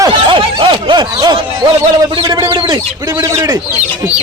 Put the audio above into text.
പോലെ പോലെ, പിടി പിടി പിടി പിടി പിടി പിടി പിടി പിടി പിടി.